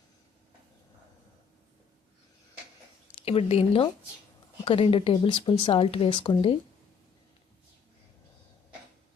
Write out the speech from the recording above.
ఇప్పుడు దీనిలో ఒక 2 table spoon salt వేసుకోండి.